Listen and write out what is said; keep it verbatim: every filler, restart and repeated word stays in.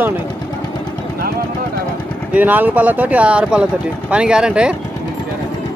ఉన్నాయి. ఇది నాలుగు పళ్ళతోటి, ఆరు పళ్ళతోటి. పని గ్యారంటీ.